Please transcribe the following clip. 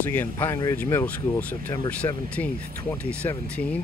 Again, Pine Ridge Middle School, September 17th, 2017.